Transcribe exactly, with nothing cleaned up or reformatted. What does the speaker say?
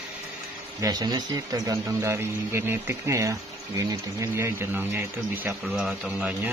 Biasanya sih tergantung dari genetiknya ya, genetiknya dia jenongnya itu bisa keluar atau enggaknya.